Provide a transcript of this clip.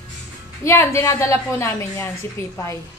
Yan, dinadala po namin yan, si Pipay.